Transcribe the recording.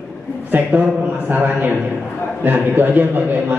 Sektor pemasarannya. Nah, itu aja bagaimana.